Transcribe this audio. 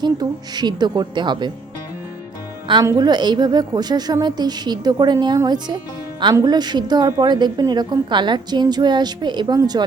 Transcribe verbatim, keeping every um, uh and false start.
কিন্তু সিদ্ধ করতে হবে। আমগুলো এইভাবে খোসা সমেতই সিদ্ধ করে নেওয়া হয়েছে। আমগুলো সিদ্ধ হওয়ার পরে দেখবেন এরকম কালার চেঞ্জ হয়ে আসবে এবং জল।